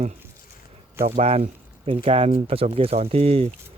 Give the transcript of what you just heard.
ดอกบานเป็นการผสมเกสรที่